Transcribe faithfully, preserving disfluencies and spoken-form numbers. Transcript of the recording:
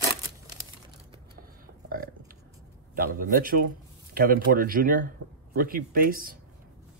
All right. Donovan Mitchell, Kevin Porter Junior, rookie base.